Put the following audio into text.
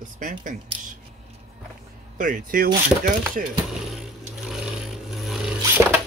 The spin finish. 3, 2, 1, go shoot.